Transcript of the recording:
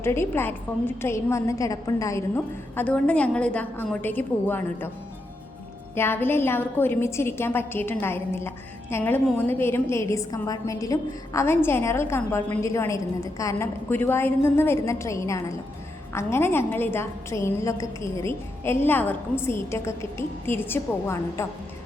Already പ്ലാറ്റ്ഫോമിൽ train വന്ന് കിടപ്പുണ്ടായിരുന്നു. അതുകൊണ്ട് ഞങ്ങളിതാ അങ്ങോട്ടേക്ക് പോവുകയാണ് കേട്ടോ. രാവിലെ എല്ലാവർക്കും ഒരുമിച്ചിരിക്കാൻ പറ്റിയിട്ടുണ്ടായിരുന്നില്ല. ഞങ്ങൾ 3 പേരും ലേഡീസ് കമ്പാർട്ട്മെൻറ്റിലും അവൻ ജനറൽ കമ്പാർട്ട്മെൻറ്റിലുമാണ് ഇരുന്നത്. കാരണം ഗുരുവായൂരിൽ നിന്ന് വരുന്ന ട്രെയിനാണല്ലോ. അങ്ങനെ ഞങ്ങളിതാ ട്രെയിനിലൊക്കെ കയറി എല്ലാവർക്കും സീറ്റൊക്കെ കിട്ടി തിരിച്ചു പോവുകയാണ് കേട്ടോ.